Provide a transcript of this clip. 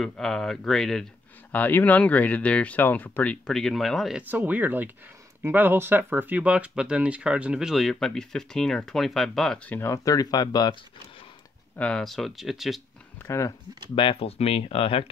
Graded, even ungraded, they're selling for pretty good money. A lot of, it's so weird. Like, you can buy the whole set for a few bucks, but then these cards individually, it might be 15 or 25 bucks, you know, 35 bucks. So it just kind of baffles me.